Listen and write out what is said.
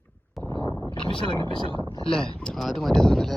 അല്ലേ? അത് മറ്റേ സാധനം അല്ലേ?